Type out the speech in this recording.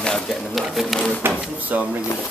Now getting a little bit more aggressive, so I'm ringing the